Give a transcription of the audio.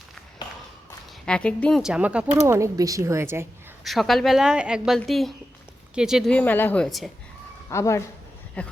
এক এক দিন জামা কাপড়ও অনেক বেশি হয়ে যায়। সকালবেলা এক বালতি কেচে ধুয়ে মেলা হয়েছে, আবার।